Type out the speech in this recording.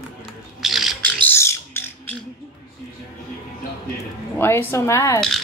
Why are you so mad?